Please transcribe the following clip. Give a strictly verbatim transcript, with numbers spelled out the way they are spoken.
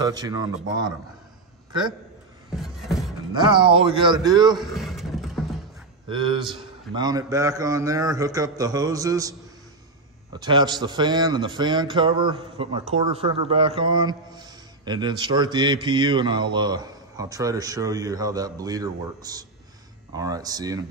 Touching on the bottom. Okay. And now all we gotta do is mount it back on there, hook up the hoses, attach the fan and the fan cover, put my quarter fender back on, and then start the A P U, and I'll, uh, I'll try to show you how that bleeder works. All right, see you in a bit.